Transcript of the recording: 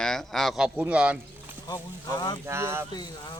ขอบคุณก่อน ขอบคุณครับ ขอบคุณครับ พี่ครับ.